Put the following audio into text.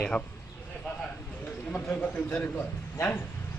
ครับ มันเคยก็เติมใช้เรียบร้อย ยัง